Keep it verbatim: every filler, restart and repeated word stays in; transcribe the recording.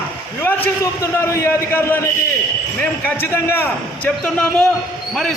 వివక్ష చూపుతున్నారు ఈ అధికారులు అనేది మేము ఖచ్చితంగా చెప్తున్నాము. మరి.